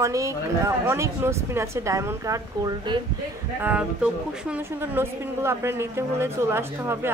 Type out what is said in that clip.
অনেক অনেক নোজপিন আছে, ডায়মন্ড কাট, গোল্ডের। তো খুব সুন্দর সুন্দর নোজপিনগুলো আপনারা নিতে হলে চলে আসতে হবে।